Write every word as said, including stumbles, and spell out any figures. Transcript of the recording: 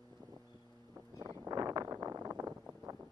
(no speech)